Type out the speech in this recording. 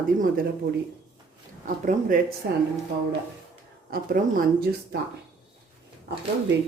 அதிமதுர பொடி, அப்புறம் red sandal powder, அப்புறம் மஞ்சுஸ்தா, அப்புறம்.